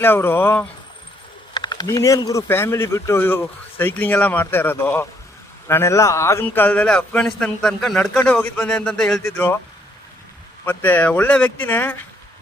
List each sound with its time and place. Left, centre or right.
0.0 s a man's voice: centre
10.7 s a man's voice: centre